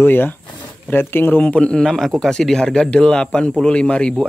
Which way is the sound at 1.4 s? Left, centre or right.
Left.